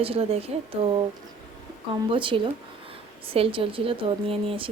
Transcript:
ছিল দেখে, তো কম্বো ছিল, সেল চলছিল, তো নিয়ে নিয়েছি।